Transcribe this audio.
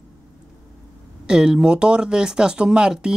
El motor de este Aston Martin.